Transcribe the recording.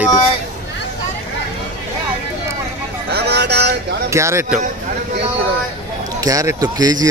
5. Carrot KG.